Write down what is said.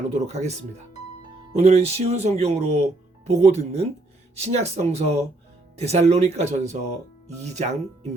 나누도록 하겠습니다. 오늘은 쉬운 성경으로 보고 듣는 신약성서 데살로니가 전서 2장입니다.